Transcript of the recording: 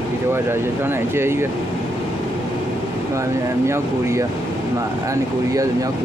ဒီတော့ဒါရထားနိုင်အကျယ်ကြီးပဲ။မြောက်ကိုရီးယားမှာ အန်ကိုရီးယားမြောက်